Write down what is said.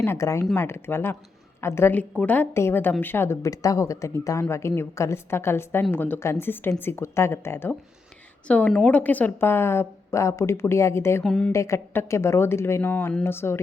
Grind ಮಾಡಿರ್ತೀವಲ್ಲ, ಅದರಲ್ಲಿ ಕೂಡ ತೇವದ ಅಂಶ ಅದು ಬಿಡ್ತಾ ಹೋಗುತ್ತೆ ನಿಧಾನವಾಗಿ. ನೀವು ಕಲಿಸ್ತಾ ಕಲಿಸ್ತಾ ನಿಮಗೊಂದು ಕನ್ಸಿಸ್ಟೆನ್ಸಿ ಗೊತ್ತಾಗುತ್ತೆ ಅದು. ಸೊ ನೋಡೋಕ್ಕೆ ಸ್ವಲ್ಪ ಪುಡಿ ಪುಡಿಯಾಗಿದೆ, ಉಂಡೆ ಕಟ್ಟೋಕ್ಕೆ ಬರೋದಿಲ್ವೇನೋ ಅನ್ನಿಸೋ.